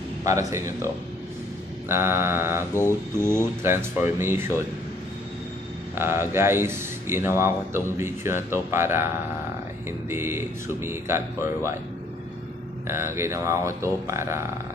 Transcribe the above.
Para sa inyo to. Na go to transformation. Guys, ginawa ko tong video na to para hindi sumikat or what. Ginawa ko to para